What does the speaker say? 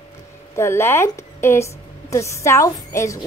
The land is the south is.